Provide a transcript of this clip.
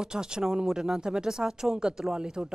ቻችን አሁንም ወደ እናንተ መድረሳቸውን ቀጥሏል።